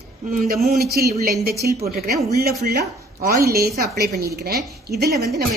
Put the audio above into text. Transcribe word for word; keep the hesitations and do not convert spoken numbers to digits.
இந்த மூணு சில் உள்ள இந்த சில் போட்டிருக்கிறேன். உள்ள ஃபுல்லாக ஆயில் லேசாக அப்ளை பண்ணியிருக்கிறேன். இதில் வந்து நம்ம